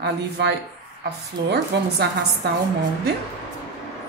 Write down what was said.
Ali vai a flor, vamos arrastar o molde.